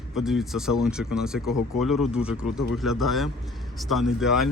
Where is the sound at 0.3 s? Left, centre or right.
Centre.